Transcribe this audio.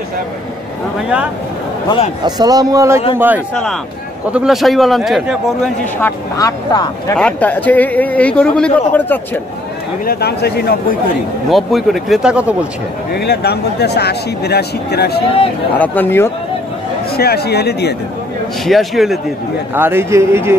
ভাইয়া বলেন। আসসালামু আলাইকুম ভাই। সালাম। কতগুলো শাহিওয়াল আনছেন? গরু আনছি 8টা। 8টা। আচ্ছা, এই গরুগুলি কত করে চাচ্ছেন? এগুলোর দাম চাইছি 90 করে। 90 করে। ক্রেতা কত বলছে? এগুলোর দাম বলতে আছে 80, 82, 83। আর আপনার নিয়ত? 86 হলে দিয়ে দেবো। 86 হলে দিয়ে দিবে। আর এই যে।